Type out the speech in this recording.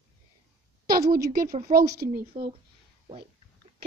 That's what you get for roasting me, folk. Wait.